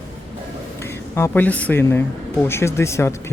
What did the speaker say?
Апельсини по 65.